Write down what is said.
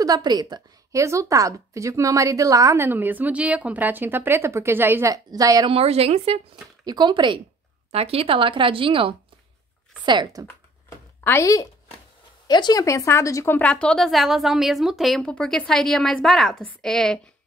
Da preta. Resultado, pedi pro meu marido ir lá, né, no mesmo dia, comprar a tinta preta, porque já era uma urgência, e comprei. Tá aqui, tá lacradinho, ó. Certo. Aí, eu tinha pensado de comprar todas elas ao mesmo tempo, porque sairia mais baratas.